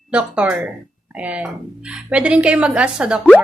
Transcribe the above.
Doktor. Ayan. Pwede rin kayo mag-ask sa doktor.